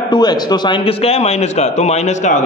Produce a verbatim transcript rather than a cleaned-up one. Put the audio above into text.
To x, तो sign किसका है, माइनस का, तो माइनस का आ गया।